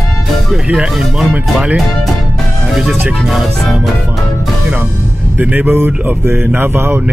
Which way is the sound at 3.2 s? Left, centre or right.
Centre.